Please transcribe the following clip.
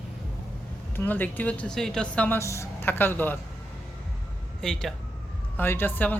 তোমরা দেখতে পাচ্ছ এটা হচ্ছে আমার থাকার ঘর এইটা, আর এটা হচ্ছে আমার।